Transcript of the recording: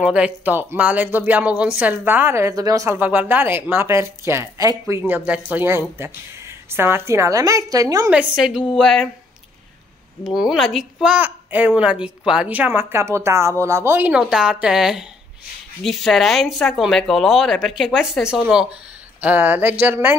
Detto, ma le dobbiamo conservare, le dobbiamo salvaguardare, ma perché? E quindi ho detto niente, stamattina le metto e ne ho messe due, una di qua e una di qua, diciamo a capotavola. Voi notate differenza come colore? Perché queste sono leggermente